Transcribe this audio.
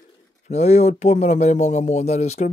Nu har jag ju hållit på med de här i många månader. Nu ska de